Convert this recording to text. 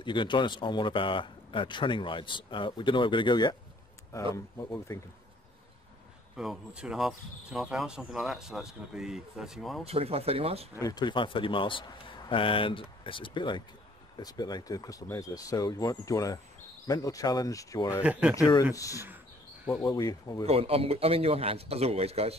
You're going to join us on one of our training rides. We don't know where we're going to go yet. What are we thinking? Well, 2.5 hours, something like that. So that's going to be 30 miles. 25, 30 miles? Yeah. 25, 30 miles, and it's a bit like doing Crystal Maze. This. So do you want a mental challenge? Do you want an endurance? What we? Go on, I'm in your hands as always, guys.